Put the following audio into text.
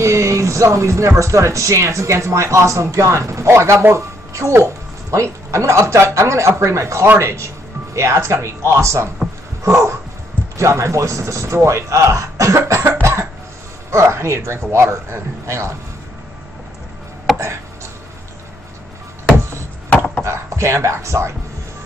You zombies never stood a chance against my awesome gun. Oh, I got more. Cool. I'm gonna upgrade my carnage. Yeah, that's gonna be awesome. Whew. God, my voice is destroyed. I need a drink of water. Hang on. Okay, I'm back. Sorry.